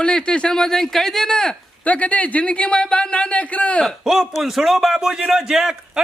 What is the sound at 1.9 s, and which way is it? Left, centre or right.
Speech, left.